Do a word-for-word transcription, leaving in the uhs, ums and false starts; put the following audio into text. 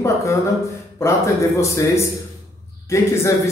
Bacana para atender vocês. Quem quiser